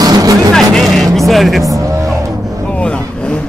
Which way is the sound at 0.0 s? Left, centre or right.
Right.